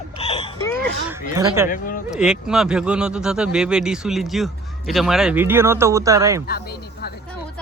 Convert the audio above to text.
ખરેખર એકમાં ભેગું નહોતું થતું, બે બે ડીશું લીધું. એટલે મારે વિડીયો નહોતો ઉતારાય એમ. આ બેની ભાવે.